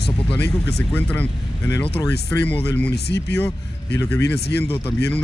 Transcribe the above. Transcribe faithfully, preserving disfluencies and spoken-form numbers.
Zapotlanejo, que se encuentran en el otro extremo del municipio, y lo que viene siendo también una